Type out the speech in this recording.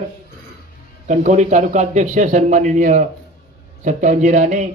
कणकवली तालुका अध्यक्ष सन्माननीय सत्यवानजी राणे.